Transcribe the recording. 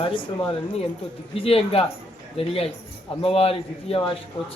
కార్యక్రమాలన్నీ ఎంతో దిగ్విజయంగా జరిగాయి. అమ్మవారి ద్వితీయ వార్షికోత్సవం.